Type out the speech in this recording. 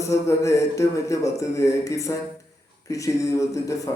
സർക്കാരിന്റെ ഏറ്റവും വലിയ പദ്ധതിയായ കിസാൻ കൃഷി ദീപത്തിന്റെ.